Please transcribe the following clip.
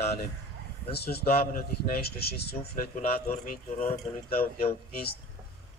Tale. Însuți, Doamne, odihnește și sufletul adormitul robului Tău Teoctist.